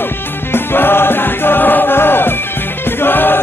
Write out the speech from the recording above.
Go, Johnny, go, go, go.